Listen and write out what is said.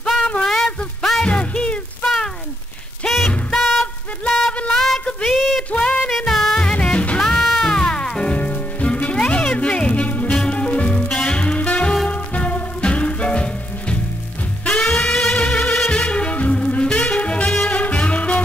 Bomber as a fighter, he is fine. Takes off with loving like a B-29 and fly. Crazy.